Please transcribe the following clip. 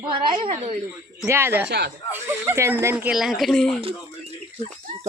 જા દો. ચંદન કે લાકડી.